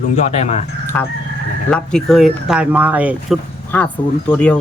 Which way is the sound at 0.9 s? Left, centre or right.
Centre.